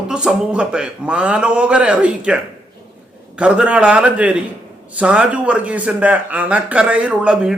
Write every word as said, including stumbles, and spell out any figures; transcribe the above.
പൊതുസമൂഹത്തെ മാലോകരെ അറിയിക്കാൻ കർദിനാൾ ആലഞ്ചേരി സാജു വർഗീസിന്റെ അണക്കരയിലുള്ള വീട്.